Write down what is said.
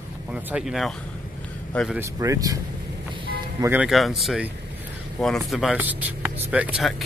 I'm going to take you now over this bridge and we're going to go and see one of the most spectacular.